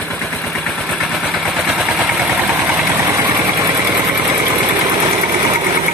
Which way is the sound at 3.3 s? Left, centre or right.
Right.